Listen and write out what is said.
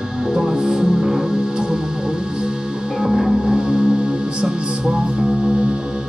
Dans la foule trop nombreuse, le samedi soir.